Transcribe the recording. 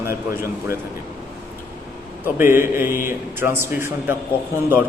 প্রয়োজন পড়ে থাকে। তবে এই ট্রান্সফিউশনটা কখন দরকার?